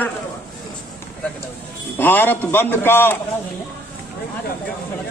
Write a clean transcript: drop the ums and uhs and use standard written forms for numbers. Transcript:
भारत बंद का।